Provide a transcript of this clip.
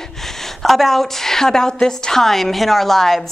About this time in our lives.